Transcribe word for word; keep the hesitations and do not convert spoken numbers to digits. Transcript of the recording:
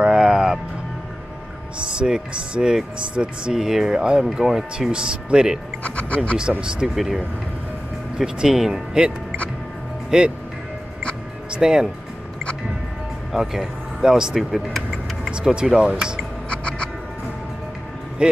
Crap. Six, six. Let's see here. I am going to split it. I'm gonna do something stupid here. fifteen. Hit. Hit. Stand. Okay, that was stupid. Let's go two dollars.